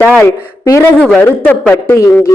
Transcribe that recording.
பிறகு வருத்தப்பட்டு இங்கே.